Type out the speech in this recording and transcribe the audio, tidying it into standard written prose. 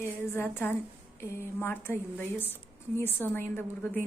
Zaten Mart ayındayız. Nisan ayında burada.